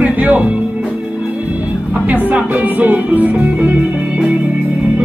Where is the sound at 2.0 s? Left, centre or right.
Right.